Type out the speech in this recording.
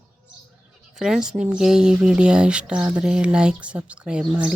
Friends, ನಿಮಗೆ ಈ video ಇಷ್ಟ ಆದರೆ ಲೈಕ್, ಸಬ್ಸ್ಕ್ರೈಬ್ ಮಾಡಿ.